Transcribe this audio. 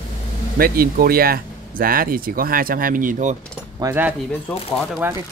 Made in Korea, giá thì chỉ có 220.000 thôi. Ngoài ra thì bên shop có cho các bác cái.